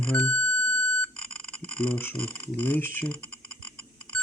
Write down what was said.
Підношу ближче.